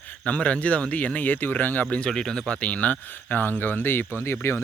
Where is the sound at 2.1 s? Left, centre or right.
Centre.